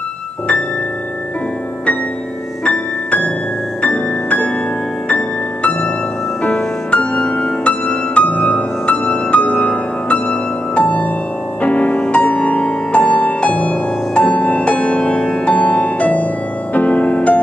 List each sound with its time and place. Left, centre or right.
3.8 s music: left
7.8 s music: left